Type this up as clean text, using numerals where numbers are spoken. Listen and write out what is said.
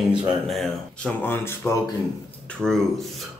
Right now. Some unspoken truth.